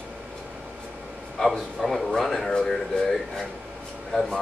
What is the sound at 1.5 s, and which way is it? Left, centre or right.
A man's voice, centre.